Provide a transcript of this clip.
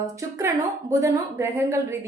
சுக்கிரனும் புதனும் கிரகங்கள் ரீதியா.